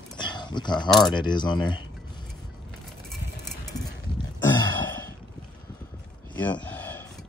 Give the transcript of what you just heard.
Look how hard that is on there. Yeah.